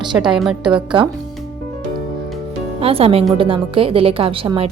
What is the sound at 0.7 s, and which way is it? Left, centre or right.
Speech, centre.